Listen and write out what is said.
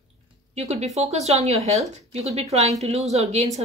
You could be focused on your health. You could be trying to lose or gain some